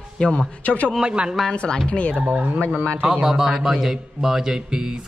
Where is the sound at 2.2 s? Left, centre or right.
Centre.